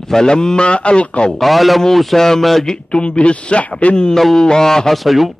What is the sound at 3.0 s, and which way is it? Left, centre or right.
Speech, left.